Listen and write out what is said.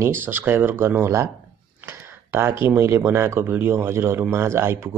Subscribe गर्नुहोला ताकि मैले बनाएको भिडियो हजुरहरूमाझ आइपुगोस्।